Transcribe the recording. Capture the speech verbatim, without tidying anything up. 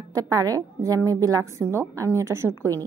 লাগতে পারে যে মেবি লাগছিল, আমি ওটা শ্যুট করিনি।